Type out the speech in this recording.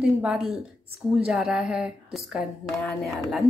दिन बाद स्कूल जा रहा है तो उसका नया नया लंच।